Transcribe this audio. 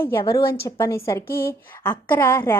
ఎవరు అని చెప్పనేసరికి అక్కర.